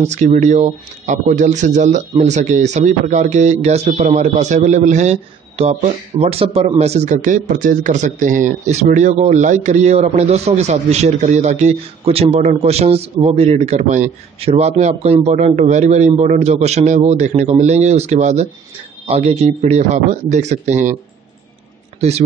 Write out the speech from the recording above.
की वीडियो आपको जल्द से जल्द मिल सके। सभी प्रकार के गैस पेपर हमारे पास अवेलेबल हैं, तो आप व्हाट्सएप पर मैसेज करके परचेज कर सकते हैं। इस वीडियो को लाइक करिए और अपने दोस्तों के साथ भी शेयर करिए ताकि कुछ इंपॉर्टेंट क्वेश्चंस वो भी रीड कर पाएँ। शुरुआत में आपको important, very very important जो क्वेश्चन है वो देखने को मिलेंगे, उसके बाद आगे की पीडीएफ आप देख सकते हैं। तो इस